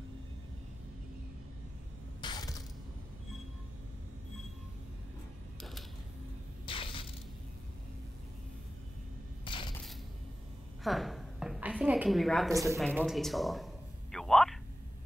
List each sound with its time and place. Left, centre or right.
2.2 s mechanisms: centre
6.6 s crushing: centre
9.4 s crushing: centre
10.8 s a sound: centre
12.5 s speech: centre
12.8 s a sound: centre